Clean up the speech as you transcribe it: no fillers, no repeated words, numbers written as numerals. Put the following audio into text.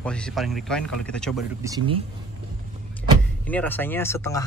Posisi paling recline kalau kita coba duduk di sini, ini rasanya setengah